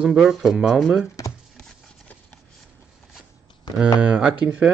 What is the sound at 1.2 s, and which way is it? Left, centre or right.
Chopping, left.